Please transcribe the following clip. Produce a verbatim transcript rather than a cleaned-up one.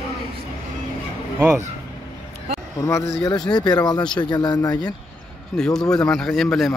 Hozir. Hurmatli jigarlar, shunday Perevaldan tushayotganlaridan keyin shunday yo'lni bo'yida mana emblema.